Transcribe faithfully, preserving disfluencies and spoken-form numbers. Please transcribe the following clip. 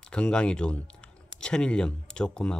건강에 좋은 천일염 조금.